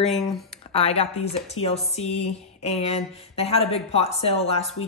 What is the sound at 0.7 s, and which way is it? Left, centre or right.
Speech, centre.